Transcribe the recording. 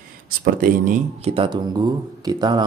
Seperti ini, kita tunggu, kita